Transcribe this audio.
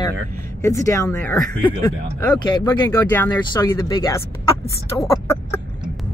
There. It's down there. We can go down there. Okay, we're going to go down there and show you the big ass pot store.